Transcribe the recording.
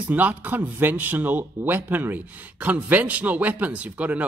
Not conventional weaponry. Conventional weapons, you've got to know,